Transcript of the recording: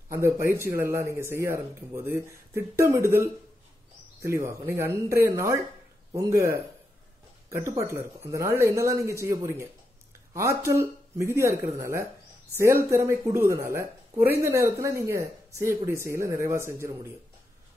அந்த பயிற்சிகள் எல்லாம் நீங்க செய்ய ஆரம்பிக்கும் போது திட்டமிடுதல் தெளிவாகும். நீங்க அன்றைய நாள் உங்க கட்டுப்பாட்டில் இருக்கும். அந்த நாள்ல என்னெல்லாம் நீங்க செய்ய போறீங்க, ஆற்றல் மிகுதியா இருக்கிறதுனால, செயல் திறமை கூடுவதனால குறைந்த நேரத்துல நீங்க செய்யக்கூடிய செயலை நிறைவா செஞ்சிட முடியும்.